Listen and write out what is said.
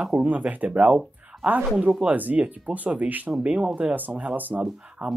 coluna vertebral, a acondroplasia, que por sua vez também é uma alteração relacionada à